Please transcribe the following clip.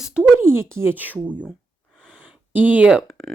Історії, які я чую, і